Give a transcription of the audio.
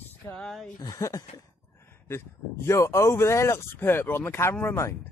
Sky. Yo, over there looks purple on the camera, mind.